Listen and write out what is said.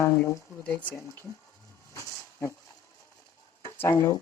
चांगलं उकळू द्यायचं आणखी. चांगलं.